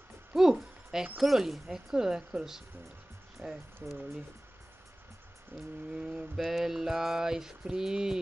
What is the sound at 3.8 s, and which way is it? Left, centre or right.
Speech, right.